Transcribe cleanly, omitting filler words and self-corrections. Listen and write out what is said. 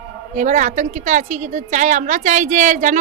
এবারে আতঙ্কিত আছি, কিন্তু আমরা চাই যে যেন।